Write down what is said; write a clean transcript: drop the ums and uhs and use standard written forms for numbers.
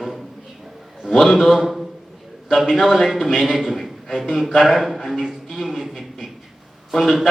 ಒಂದು, the benevolent management. I think Karan and his team is with it. ಒಂದು.